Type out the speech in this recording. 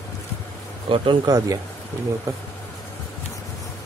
Cotton का दिया इन लोगों का।